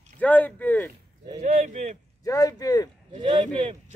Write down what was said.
Jai Bhim, Jai Bhim, Jai Bhim, Jai Bhim.